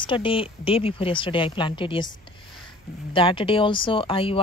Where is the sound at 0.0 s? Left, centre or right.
Centre.